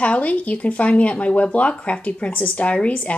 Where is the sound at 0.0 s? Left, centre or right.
Left.